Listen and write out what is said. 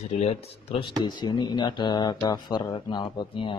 Bisa dilihat. Terus di sini ini ada cover knalpotnya.